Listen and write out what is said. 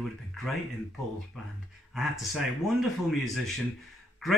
Would have been great in Paul's band. I have to say, wonderful musician, great.